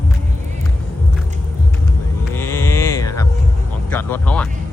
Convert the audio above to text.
นี่นะครับของจอดรถเขาอ่ะ